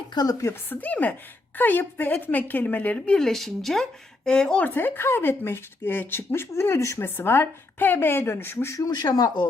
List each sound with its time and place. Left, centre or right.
0.1 s speech: left
0.7 s a woman's voice: left
3.2 s speech: centre
4.6 s speech: left
8.9 s speech: left